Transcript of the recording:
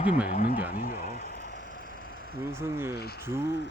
여기만 있는 게 아니죠. 의성의 주